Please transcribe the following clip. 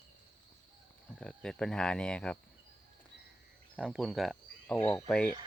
มันก็เกิดปัญหาเนี่ยครับ ทางพุ่นก็เอาออกไป